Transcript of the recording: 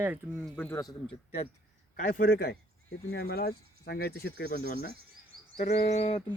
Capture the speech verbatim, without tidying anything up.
आहे तुम्ही बंधूर असं तुमच्या त्यात काय फरक आहे हे तुम्ही आम्हाला आज सांगायचं शेतकरी बांधवांना. तर अं, तुम.